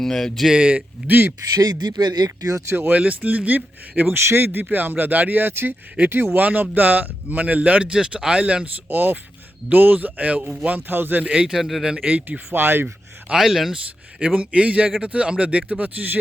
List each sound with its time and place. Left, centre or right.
0.0 s speech: centre
0.4 s speech: centre
1.0 s speech: right
2.2 s speech: right
2.9 s speech: right
4.2 s speech: right; by 8.7 s centre
8.9 s speech: right
11.2 s a man's voice: centre
12.0 s speech: centre
12.5 s speech: right
13.3 s speech: centre
14.2 s speech: centre